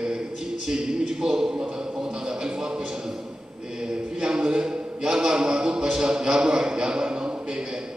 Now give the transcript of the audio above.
20. Kolordu Komutanı Ali Fuat Paşa'nın planları Yarbay Mahmut Paşa, Yarbay Mahmut Bey ve